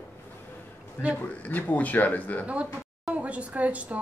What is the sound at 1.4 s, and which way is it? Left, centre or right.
Speech, left.